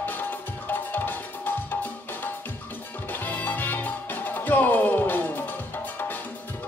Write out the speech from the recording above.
Yo!